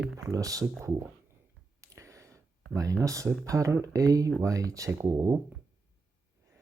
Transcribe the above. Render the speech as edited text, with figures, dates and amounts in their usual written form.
플러스 9 마이너스 8ay 제곱.